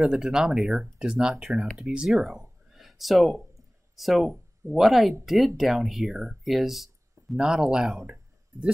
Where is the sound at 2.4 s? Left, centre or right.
Centre.